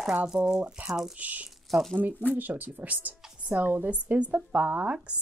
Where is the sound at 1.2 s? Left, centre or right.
Right.